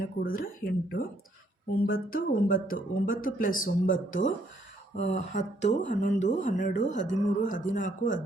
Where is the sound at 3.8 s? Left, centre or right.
Left.